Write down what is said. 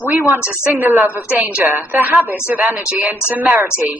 We want to sing the love of danger, the habit of energy and temerity.